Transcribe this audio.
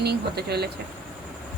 হতে চলেছে।